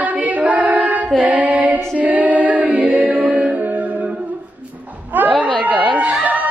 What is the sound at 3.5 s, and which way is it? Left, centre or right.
Music, right.